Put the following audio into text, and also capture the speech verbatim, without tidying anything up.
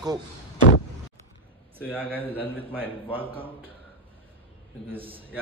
Go. So yeah guys, done with my workout because yeah.